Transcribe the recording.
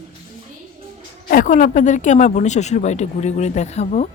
এখন আপনাদেরকে আমার বোনের শ্বশুর বাড়িটা ঘুরে ঘুরে দেখাবো।